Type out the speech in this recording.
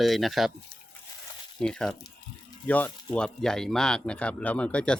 เลยนะครับ นี่ครับ ยอดอวบใหญ่มากนะครับ แล้วมันก็จะ